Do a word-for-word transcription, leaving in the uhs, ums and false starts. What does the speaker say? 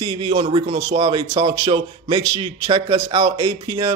T V on the Rico No Suave Talk Show. Make sure you check us out eight P M.